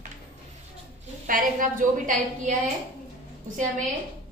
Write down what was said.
Paragraph जो भी type किया है उसे हमें।